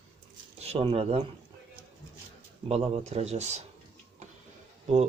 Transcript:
Sonra da bala batıracağız. Bu.